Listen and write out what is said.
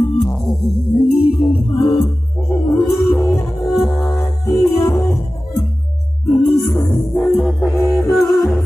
Kehidupan dunia tiada insan yang bebas.